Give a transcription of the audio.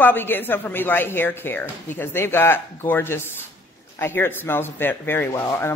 I'll be getting some from Elight Hair Care because they've got gorgeous, I hear it smells very well. And